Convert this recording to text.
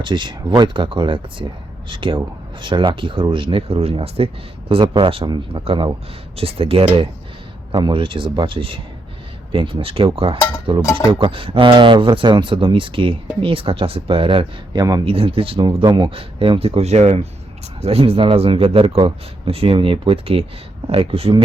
Zobaczyć Wojtka kolekcję szkieł wszelakich różnych, różniastych, to zapraszam na kanał Czyste Giery. Tam możecie zobaczyć piękne szkiełka, kto lubi szkiełka. A wracając co do miski, miska czasy PRL, ja mam identyczną w domu, ja ją tylko wziąłem, zanim znalazłem wiaderko, nosiłem w niej płytki, a jak już